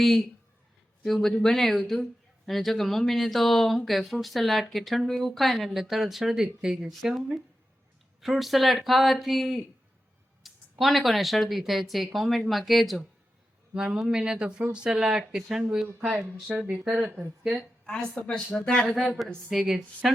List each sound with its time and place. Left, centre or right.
0.0 s speech: centre
8.2 s speech: centre
17.8 s speech: centre
19.5 s speech: centre